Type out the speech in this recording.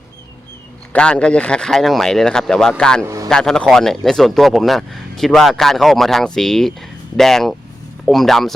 ก้านก็จะคล้ายๆนางไหมเลยนะครับ แต่ว่าก้านพระนครเนี่ยในส่วนตัวผมนะคิดว่าก้านเขาออกมาทางสีแดง อมดำ